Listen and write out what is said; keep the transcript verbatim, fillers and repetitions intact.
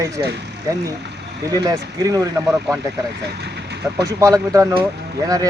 आहे त्यांनी दिलेल्या स्क्रीनवरील नंबरवर कॉन्टॅक्ट करायचा आहे. तर पशुपालक मित्रांनो, येणाऱ्या.